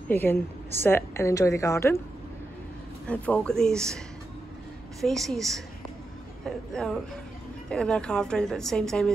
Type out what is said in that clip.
You can sit and enjoy the garden. And they've all got these faces. I think they were carved around about the same time.